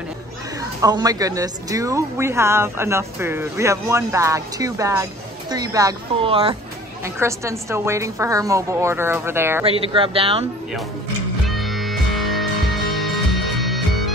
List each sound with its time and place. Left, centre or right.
0.7 s speech: centre
11.4 s music: centre